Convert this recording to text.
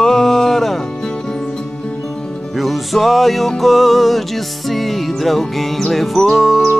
Embora. Meu zóio cor de cidra alguém levou.